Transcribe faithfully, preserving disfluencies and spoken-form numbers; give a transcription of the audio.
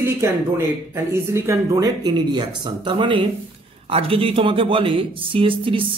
Can donate and easily can donate any reaction. তার মানে আজকে যদি তোমাকে বলে C H three.